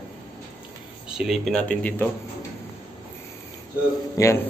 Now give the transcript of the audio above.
Silipin natin dito. Yan.